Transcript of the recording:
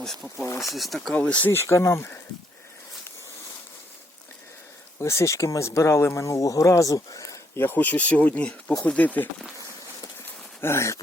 Ось попалася ось така лисичка нам. Лисички ми збирали минулого разу. Я хочу сьогодні походити.